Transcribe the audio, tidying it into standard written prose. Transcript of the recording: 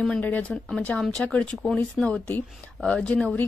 मंडळी अजून म्हणजे आमच्याकडची कोणीच नव्हती. जी नवरी.